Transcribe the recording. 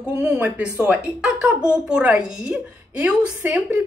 Como uma pessoa e acabou por aí. Eu sempre